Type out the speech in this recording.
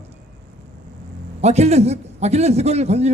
아킬레스건을 건드릴.